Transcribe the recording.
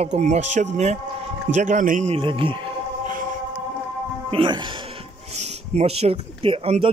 आपको मस्जिद में जगह नहीं मिलेगी। मस्जिद के अंदर।